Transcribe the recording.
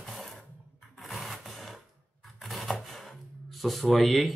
со своей.